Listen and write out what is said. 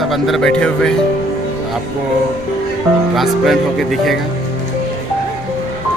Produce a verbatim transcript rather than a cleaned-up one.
सब अंदर बैठे हुए हैं, आपको ट्रांसपेरेंट होके दिखेगा।